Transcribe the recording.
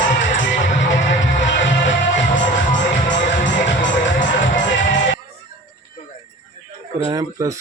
Crime press.